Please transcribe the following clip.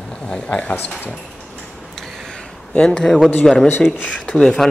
I asked. Yeah. And what is your message to the fan?